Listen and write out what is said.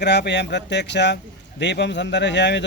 గ్రాపయామి ప్రత్యక్ష దీపం సందర్శయామి.